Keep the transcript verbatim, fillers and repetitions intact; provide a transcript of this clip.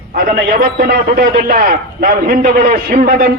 ಅದನ್ನ ಯಾವತ್ತೂ ನಾವು ಬಿಡೋದಿಲ್ಲ. ನಾವು ಹಿಂದೂಗಳು ಸಿಂಹದಂತೆ.